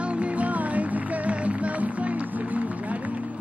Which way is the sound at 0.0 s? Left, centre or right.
Right.